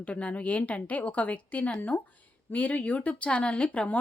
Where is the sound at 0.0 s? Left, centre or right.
Left.